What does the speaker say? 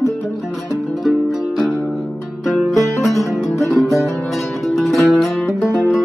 (no speech)